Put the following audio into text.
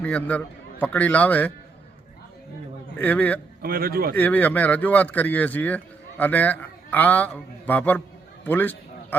અંદર પકડી લાવે એવી અમે રજૂઆત કરીએ છીએ. અને આ ભાભર પોલીસ.